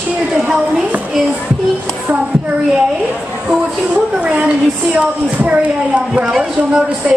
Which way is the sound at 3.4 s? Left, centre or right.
Right.